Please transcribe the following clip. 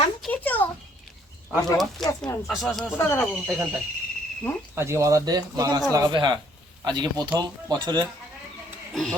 আসো মা। আসো আসো আসো। এখানটায়। আজকে মাদার ডে, মা গাছ লাগাবে। হ্যাঁ, আজকে প্রথম বছরে।